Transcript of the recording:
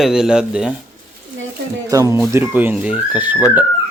ఇది లేదే ఎంత ముదిరిపోయింది, కష్టపడ్డా.